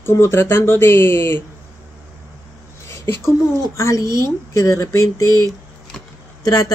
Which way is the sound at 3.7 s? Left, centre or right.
Left.